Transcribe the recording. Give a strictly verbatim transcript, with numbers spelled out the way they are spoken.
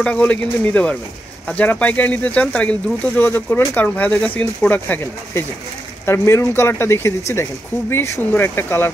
টাকা হলে কিন্তু নিতে পারবেন। আর যারা পাইকারি নিতে চান তারা কিন্তু দ্রুত যোগাযোগ করবেন, কারণ ভাইদের কাছে কিন্তু প্রোডাক্ট থাকে না। এই যে তার মেরুন কালারটা দেখিয়ে দিচ্ছি, দেখেন খুবই সুন্দর একটা কালার।